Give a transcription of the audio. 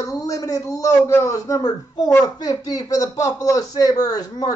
Limited logos, numbered 4 of 50 for the Buffalo Sabres,